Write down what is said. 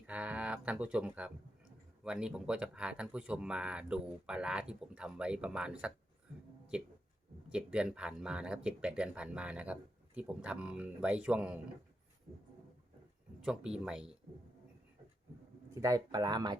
ครับท่านผู้ชมครับ วันนี้ผมก็จะพาท่านผู้ชมมาดูปลาร้าที่ผมทำไว้ประมาณสัก7 เดือนผ่านมานะครับ7-8 เดือนผ่านมานะครับ ที่ผมทำไว้ช่วงปีใหม่ ที่ได้ปลาร้ามา